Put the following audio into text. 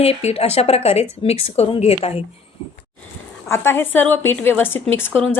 हे पीठ अशा प्रकारेच मिक्स करून घेत आहे. आता हे सर्व पीठ व्यवस्थित मिक्स करून.